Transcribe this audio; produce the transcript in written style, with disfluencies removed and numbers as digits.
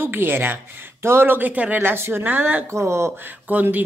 Tú quieras. Todo lo que esté relacionada con dinero.